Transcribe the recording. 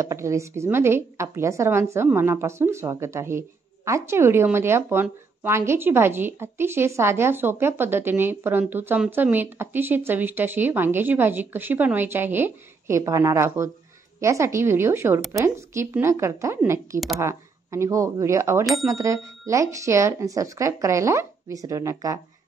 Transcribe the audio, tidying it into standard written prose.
पाटील रेसिपीजमध्ये आपल्या सर्वांचं मनापासून स्वागत आहे. आजच्या व्हिडिओमध्ये आपण वांग्याची भाजी अतिशय साध्या सोप्या पद्धतीने परंतु चमचमीत अतिशय चविष्ट अशी वांग्याची भाजी कशी बनवायची आहे हे पाहणार आहोत. यासाठी व्हिडिओ शेवटपर्यंत स्किप न करता नक्की पहा आणि हो, व्हिडिओ आवडल्यास मात्र लाईक, शेअर आणि सबस्क्राईब करायला विसरू नका.